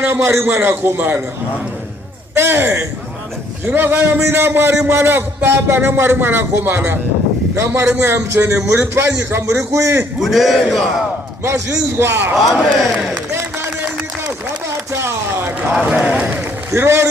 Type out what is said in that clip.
NaMwari Mwanakomana. Zvino kana muina Mwari Mwana Baba naMwari Mwanakomana naMwari Mweya Mutsvene, muri panyika, muri kui? Kudenga. Mazvinzwa? Denga nenyika zvabatana. Irori.